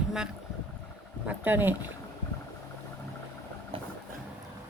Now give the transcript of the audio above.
มัก เจ้านี่